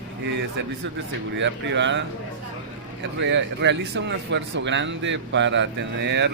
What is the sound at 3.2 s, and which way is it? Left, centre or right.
Speech, right.